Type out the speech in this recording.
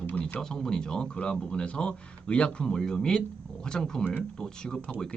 부분이죠. 성분이죠. 그러한 부분에서 의약품 원료 및 화장품을 또 취급하고 있기.